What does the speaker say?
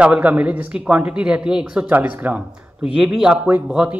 चावल का मिले, जिसकी क्वांटिटी रहती है 140 ग्राम। तो ये भी आपको एक बहुत ही